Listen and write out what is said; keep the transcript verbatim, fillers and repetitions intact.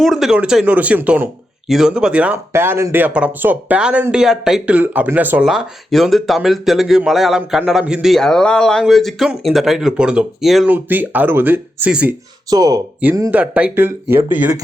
கூர்ந்து கவனிச்சா இன்னொரு விஷயம் தோணும். இது வந்து பார்த்தீங்கன்னா பேன் இண்டியா படம். So pan India title அப்படின்னு சொல்லலாம். இது வந்து தமிழ், தெலுங்கு, மலையாளம், கன்னடம், ஹிந்தி எல்லா லாங்குவேஜுக்கும் இந்த டைட்டில் பொருந்தும். எழுநூற்றி அறுபது சிசி. ஸோ இந்த டைட்டில் எப்படி இருக்கு?